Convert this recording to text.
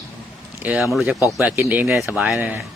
เออมันรู้จักปอกเปลือกกินเองได้สบายเลย